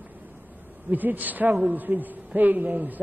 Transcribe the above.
With its struggles, with pain, anxiety.